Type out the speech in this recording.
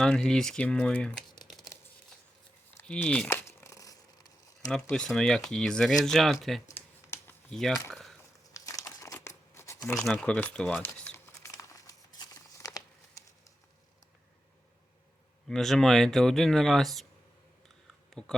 Англійській мові. І написано, як її заряджати, як можна користуватись. Нажимаєте один раз,